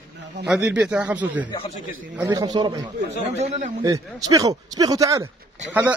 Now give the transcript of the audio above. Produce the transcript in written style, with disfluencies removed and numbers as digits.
هذه البيع تاعها 35، هذه 45. إيه سبيخو سبيخو تعالى. هذا.